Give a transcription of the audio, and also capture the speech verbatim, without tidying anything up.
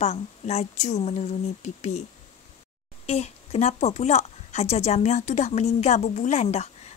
Laju menuruni pipi. Eh, kenapa pula? Hajah Jamiah tu dah meninggal berbulan dah.